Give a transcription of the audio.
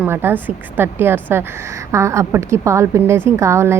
అనమాట. 6:30 అప్పటికి పాలు పిండేసి ఇంకా ఆవులను.